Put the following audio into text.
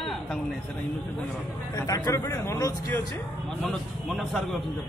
ତାଙ୍କୁ ନେଇ ସେଟା ୟୁନିଭର୍ସିଟି ତାଙ୍କର। ତାଙ୍କର ପୁଣି ମନୋଜ କିଏ ଅଛି? ମନୋଜ ସାର୍ ଅଛନ୍ତି।